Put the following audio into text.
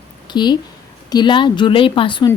की तिला जुलैपासून.